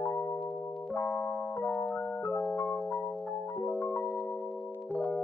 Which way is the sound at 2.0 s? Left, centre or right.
Left.